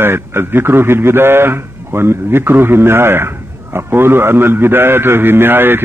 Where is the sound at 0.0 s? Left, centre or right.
Right.